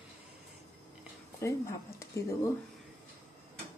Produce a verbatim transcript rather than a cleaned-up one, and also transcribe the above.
করে ভাপাতে দিয়ে দেবো।